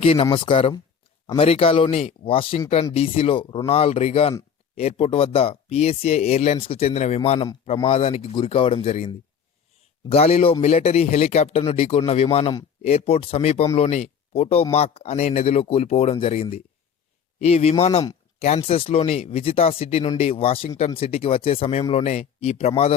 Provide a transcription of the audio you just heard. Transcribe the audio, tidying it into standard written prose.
నమస్కారం. అమెరికాలోని Washington డీసీలో Ronald Reagan airport వద్ద పిఎస్ఏ ఎయిర్లైన్స్కు చెందిన విమానం ప్రమాదానికి గురికావడం జరిగింది. గాలిలో మిలిటరీ హెలికాప్టర్ను ఢీకొన్న విమానం ఎయిర్పోర్ట్ సమీపంలోని పోటోమాక్ అనే నదిలో కూలిపోవడం జరిగింది. ఈ విమానం కాన్సస్లోని విచితా సిటీ నుండి వాషింగ్టన్ సిటీకి వచ్చే సమయంలోనే ఈ ప్రమాదం.